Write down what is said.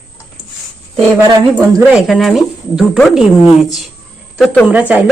তো এবার আমি বন্ধুরা এখানে আমি দুটো ডিম নিয়েছি। তো তোমরা চাইলে